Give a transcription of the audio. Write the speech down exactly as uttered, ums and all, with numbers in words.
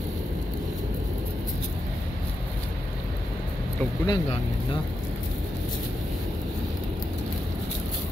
ドッグランがあんねんな。